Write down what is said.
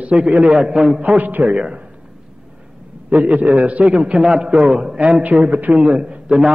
Sacroiliac going posterior. Sacrum cannot go anterior between the.